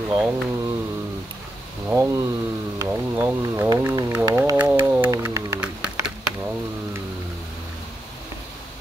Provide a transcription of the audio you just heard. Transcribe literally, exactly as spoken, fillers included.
Ngon ngon ngon ngon ngon ngon ngon.